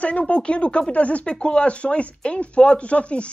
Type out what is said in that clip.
Saindo um pouquinho do campo das especulações em fotos oficiais.